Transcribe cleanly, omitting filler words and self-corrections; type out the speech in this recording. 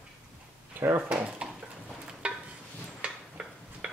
Careful.